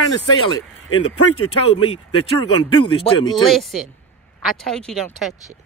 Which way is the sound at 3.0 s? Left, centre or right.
Centre.